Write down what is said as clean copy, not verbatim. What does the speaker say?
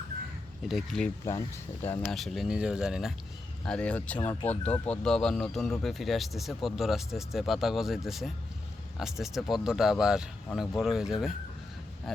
এটা clip plant, এটা আমি আসলে নিজেও জানি না। আর এ হচ্ছে আমার পদ্ম। পদ্ম আবার নতুন রূপে ফিরে আসতেছে। পদ্মর আস্তে আস্তে পাতা গজাইতেছে, আস্তে আস্তে পদ্মটা আবার অনেক বড় হয়ে যাবে। আর